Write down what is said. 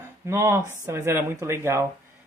Nossa, mas era muito legal.